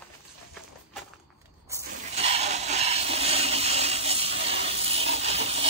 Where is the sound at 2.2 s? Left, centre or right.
Centre.